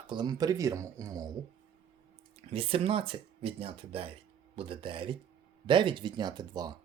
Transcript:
Коли ми перевіримо умову, 18 відняти 9 буде 9, 9 відняти 2.